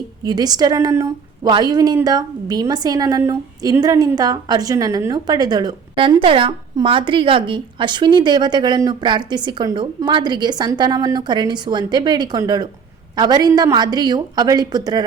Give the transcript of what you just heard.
ಯುಧಿಷ್ಠಿರನನ್ನು, ವಾಯುವಿನಿಂದ ಭೀಮಸೇನನನ್ನು, ಇಂದ್ರನಿಂದ ಅರ್ಜುನನನ್ನು ಪಡೆದಳು. ನಂತರ ಮಾದ್ರಿಗಾಗಿ ಅಶ್ವಿನಿ ದೇವತೆಗಳನ್ನು ಪ್ರಾರ್ಥಿಸಿಕೊಂಡು ಮಾದ್ರಿಗೆ ಸಂತಾನವನ್ನು ಕರುಣಿಸುವಂತೆ ಬೇಡಿಕೊಂಡಳು. ಅವರಿಂದ ಮಾದ್ರಿಯು ಅವಳಿ ಪುತ್ರರ.